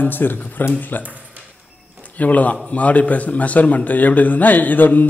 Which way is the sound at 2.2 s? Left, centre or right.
Left.